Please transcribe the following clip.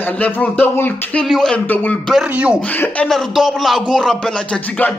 Level, they will kill you and they will bury you. Ene re do bolaya ko rapela tšatši ka.